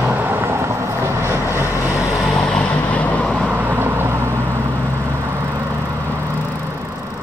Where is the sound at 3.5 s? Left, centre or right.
Right.